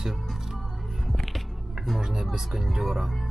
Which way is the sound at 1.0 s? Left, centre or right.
Centre.